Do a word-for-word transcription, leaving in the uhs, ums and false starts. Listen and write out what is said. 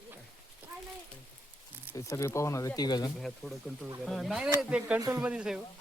ते सगळे पाहणार तिघ जण. थोडं कंट्रोल. नाही नाही, ते कंट्रोल मध्येच आहे हो.